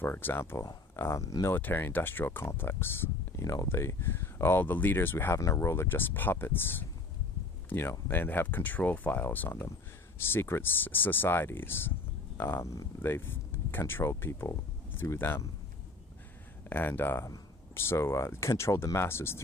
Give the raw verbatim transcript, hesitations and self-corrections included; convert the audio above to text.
For example, um, military-industrial complex. You know, they, all the leaders we have in our world are just puppets, you know, and they have control files on them, secret societies. Um, they've controlled people through them, and um, so uh, controlled the masses through.